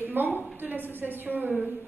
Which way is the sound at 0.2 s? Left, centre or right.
Right.